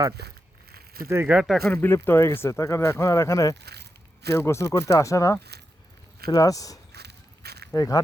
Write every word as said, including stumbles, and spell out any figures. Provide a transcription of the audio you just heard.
ঘাট, কিন্তু এই ঘাটটা এখন বিলুপ্ত হয়ে গেছে। তার কারণে এখন আর এখানে কেউ গোসল করতে আসে না। প্লাস এই ঘাট।